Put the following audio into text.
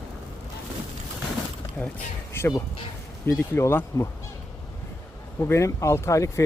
Evet, işte bu. 7 kilo olan bu. Bu benim 6 aylık.